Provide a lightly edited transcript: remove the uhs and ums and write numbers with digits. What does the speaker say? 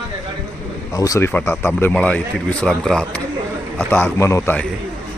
अवसरी फाटा तांबडेमळा येथील विश्रामगृहात आता आगमन होत आहे.